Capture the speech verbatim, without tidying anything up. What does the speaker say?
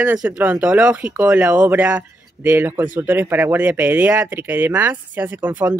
El centro odontológico, la obra de los consultorios para guardia pediátrica y demás, se hace con fondos.